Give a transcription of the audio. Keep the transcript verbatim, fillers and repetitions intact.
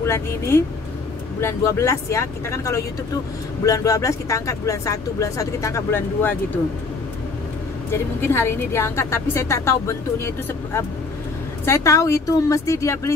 Bulan ini bulan dua belas ya. Kita kan kalau YouTube tuh bulan dua belas kita angkat bulan satu, bulan satu kita angkat bulan dua gitu. Jadi mungkin hari ini dia angkat, tapi saya tak tahu bentuknya itu. Uh, saya tahu itu mesti dia beli.